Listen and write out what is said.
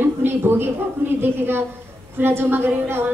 कुनै भोगेका, कुनै देखेका कुरा जम्मा गरेर एउटा।